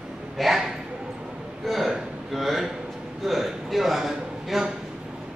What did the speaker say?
Back. Good, good, good. Heel, Emmett. Heel.